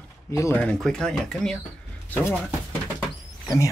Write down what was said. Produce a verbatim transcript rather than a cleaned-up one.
You're learning quick, aren't you? Come here. It's all right. Come here.